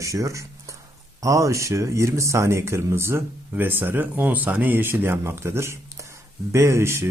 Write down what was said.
Taşıyor. A ışığı 20 saniye kırmızı ve sarı, 10 saniye yeşil yanmaktadır. B ışığı